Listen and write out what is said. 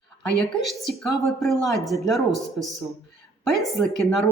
А яке ж цікаве приладдя для розпису? Пензлики на